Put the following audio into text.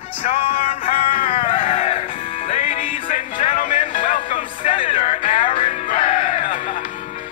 Charm her! Ladies and gentlemen, welcome Senator Aaron Burr.